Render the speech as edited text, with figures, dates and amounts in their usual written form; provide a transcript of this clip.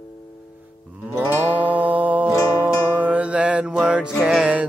More than words can.